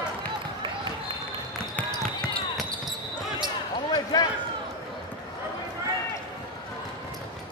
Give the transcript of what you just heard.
All the way, Jack.